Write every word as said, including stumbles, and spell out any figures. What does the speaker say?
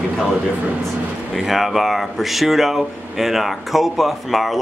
You can tell the difference. We have our prosciutto and our coppa from our